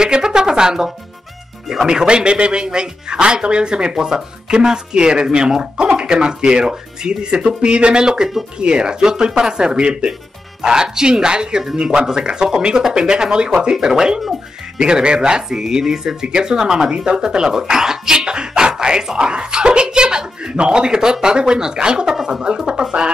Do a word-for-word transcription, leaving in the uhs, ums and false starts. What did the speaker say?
¿Qué está pasando? Digo, mijo, ven, ven, ven, ven, ven. Ay, todavía dice mi esposa, ¿qué más quieres, mi amor? ¿Cómo que qué más quiero? Sí, dice, tú pídeme lo que tú quieras, yo estoy para servirte. Ah, chingada, dije, ni cuando se casó conmigo esta pendeja no dijo así, pero bueno. Dije, ¿de verdad? Sí, dice, si quieres una mamadita, ahorita te la doy. Ah, chinga, hasta eso. Ah, no, dije, todo está de buenas, algo está pasando, algo está pasando.